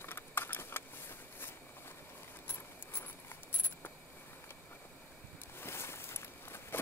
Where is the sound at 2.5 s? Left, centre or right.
Left.